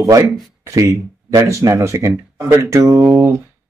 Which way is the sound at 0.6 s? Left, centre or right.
Right.